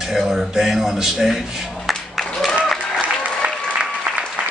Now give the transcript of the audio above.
Taylor Dayne on the stage.